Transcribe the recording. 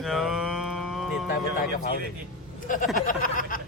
นี่ตายบ่ตายกระเพรานี่